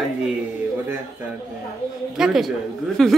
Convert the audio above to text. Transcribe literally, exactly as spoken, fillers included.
क्या कर?